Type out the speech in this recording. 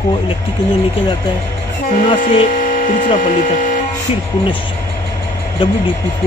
को electric engine लेके जाता है। पूना से तिरुचिरापल्ली तक फिर पुनः WDP